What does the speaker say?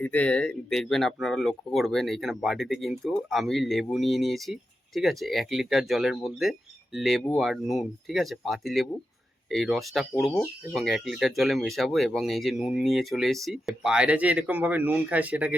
বাটিতে দেখবেন, আপনারা লক্ষ্য করবেন, এখানে বাটিতে কিন্তু আমি লেবু নিয়ে নিয়েছি, ঠিক আছে। 1 লিটার জলের মধ্যে লেবু আর নুন, ঠিক আছে, পাতি লেবু, এই রসটা করব এবং 1 লিটার জলে মেশাবো। এবং এই যে নুন নিয়ে চলে এসেছি। পায়রা যে এরকমভাবে নুন খায় সেটাকে।